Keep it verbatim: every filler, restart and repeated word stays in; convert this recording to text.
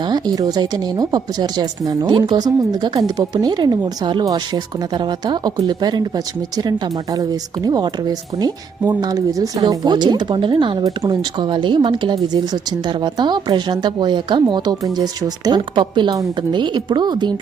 ఈ రోజు అయితే నేను పప్పుచారు చేస్తున్నాను. దీనికోసం ముందుగా కందిపప్పుని రెండు మూడు సార్లు వాష్ చేసుకున్న తర్వాత ఒక ఉల్లిపాయ, రెండు పచ్చిమిర్చి, రెండు టమాటాలు వేసుకుని వాటర్ వేసుకుని మూడు నాలుగు విజిల్స్ లోపు చింతపండుని నానబెట్టుకుని ఉంచుకోవాలి. మనకి ఇలా విజిల్స్ వచ్చిన తర్వాత ప్రెషర్ అంతా పోయాక మూత ఓపెన్ చేసి చూస్తే మనకు పప్పు ఇలా ఉంటుంది. ఇప్పుడు దీంట్లో.